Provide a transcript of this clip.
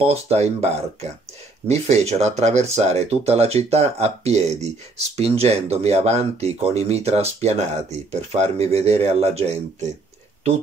Posta in barca. Mi fecero attraversare tutta la città a piedi, spingendomi avanti con i mitra spianati per farmi vedere alla gente.